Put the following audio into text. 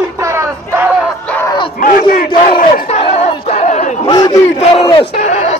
Modi terrorist! Modi terrorist!